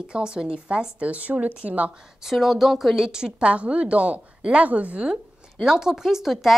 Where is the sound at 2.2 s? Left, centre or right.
Centre.